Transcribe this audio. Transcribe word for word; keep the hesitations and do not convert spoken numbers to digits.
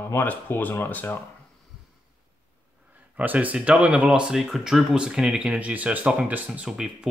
I might just pause and write this out. All right, so it said doubling the velocity quadruples the kinetic energy, so stopping distance will be four.